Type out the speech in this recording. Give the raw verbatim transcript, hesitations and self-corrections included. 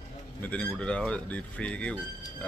මෙතනින් උඩට ආව ඩියුටි ෆ්‍රී එකේ.